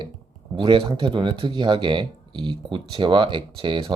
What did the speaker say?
물의 상태도는 특이하게 이 고체와 액체에서.